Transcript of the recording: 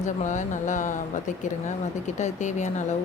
மிளகாய் நல்லா வதக்கிடுங்க. வதக்கிட்டு அது தேவையான அளவு.